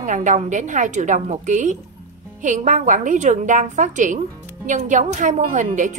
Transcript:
Ngàn đồng đến 2 triệu đồng một ký. Hiện Ban Quản lý rừng đang phát triển, nhân giống hai mô hình để.